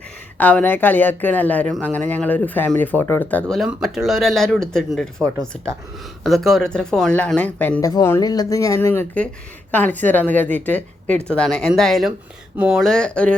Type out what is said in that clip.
അവനെ കളിയാക്കുകയാണ് എല്ലാവരും. അങ്ങനെ ഞങ്ങളൊരു ഫാമിലി ഫോട്ടോ എടുത്ത്, അതുപോലെ മറ്റുള്ളവരെല്ലാവരും എടുത്തിട്ടുണ്ട് ഫോട്ടോസ് ഇട്ടാൽ. അതൊക്കെ ഓരോരുത്തരുടെ ഫോണിലാണ്. അപ്പം എന്റെ ഫോണിലുള്ളത് ഞാൻ നിങ്ങൾക്ക് കാണിച്ചു തരാമെന്ന് കരുതിയിട്ട് എടുത്തതാണ്. എന്തായാലും മോള് ഒരു